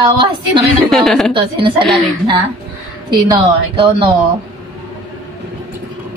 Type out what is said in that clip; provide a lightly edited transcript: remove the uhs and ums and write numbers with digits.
Bawas? Sino kayo nagbawas ito? Sino salarin, ha? Sino? Ikaw, no?